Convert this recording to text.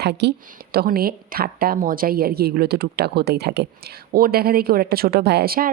থাকি তখন এ ঠাট্টা মজাই আর কি, এগুলো তো টুকটাক হতেই থাকে। ওর দেখা দেখি ওর একটা ছোটো ভাই আসে, আর।